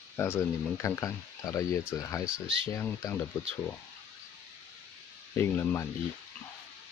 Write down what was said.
但是你们看看它的叶子还是相当的不错，令人满意。